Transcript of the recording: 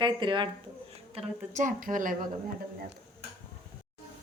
काहीतरी वाटतं. तर इथं चहा ठेवलाय बघा मॅडमने आता.